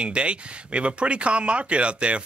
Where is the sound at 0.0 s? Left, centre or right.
Right.